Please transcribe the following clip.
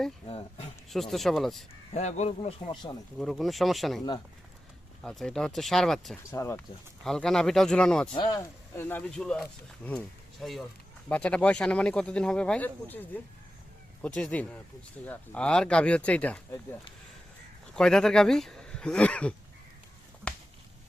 হ্যাঁ। সুস্থ সবল আছে। হ্যাঁ, গরুর কোনো সমস্যা নেই। গরু কোনো সমস্যা নেই। না। আচ্ছা, এটা হচ্ছে ষাঁড় বাচ্চা। সার বাচ্চা। হালকা নাভিটাও ঝুলানো আছে। হ্যাঁ, এই নাভি ঝুলো আছে। সাইওয়াল। বাচ্চাটা বয়স আনুমানিক কতদিন হবে ভাই? এই 25 দিন। 25 দিন। হ্যাঁ, 25 থেকে 28। আর গাভী হচ্ছে এটা। এইটা। কয় দাঁতের গাভী?